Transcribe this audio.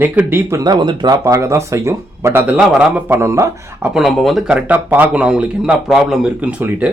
Neck deep இருந்தால் வந்து drop ஆக தான் செய்யும். பட் அதெல்லாம் வராமல் பண்ணோம்னா அப்போ நம்ம வந்து கரெக்டாக பார்க்கணும் அவங்களுக்கு என்ன ப்ராப்ளம் இருக்குன்னு சொல்லிட்டு.